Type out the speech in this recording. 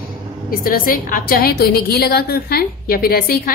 इस तरह से आप चाहें तो इन्हें घी लगाकर खाएं या फिर ऐसे ही खाएं।